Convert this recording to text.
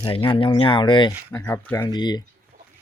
ใช้งานยาวๆเลยนะครับ เครื่องดี